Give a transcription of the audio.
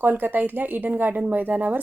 कोलकाता इथल्या Eden garden मैदानावर.